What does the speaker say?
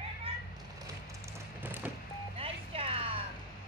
Nice job.